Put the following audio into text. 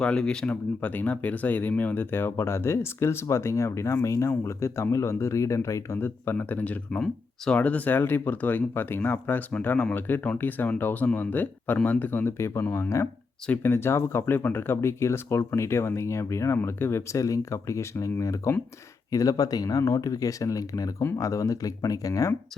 Qualification அப்படின்னு பார்த்தீங்கன்னா பெருசாக எதுவுமே வந்து தேவைப்படாது. ஸ்கில்ஸ் பார்த்தீங்க அப்படின்னா மெயினாக உங்களுக்கு தமிழ் வந்து read and right வந்து பண்ண தெரிஞ்சிருக்கணும். ஸோ அடுத்து சேலரி பொறுத்த வரைக்கும் பார்த்தீங்கன்னா அப்ராக்சிமேட்டாக நம்மளுக்கு 27,000 வந்து பர் மந்த்துக்கு வந்து பே பண்ணுவாங்க. ஸோ இப்போ இந்த ஜாபுக்கு அப்ளை பண்ணுறதுக்கு அப்படியே கீழே ஸ்க்ரோல் பண்ணிகிட்டே வந்தீங்க அப்படின்னா நம்மளுக்கு website link, application லிங்க்னு இருக்கும். இதில் பார்த்தீங்கன்னா நோட்டிஃபிகேஷன் லிங்க்னு இருக்கும். அதை வந்து கிளிக் பண்ணிக்கோங்க. ஸோ.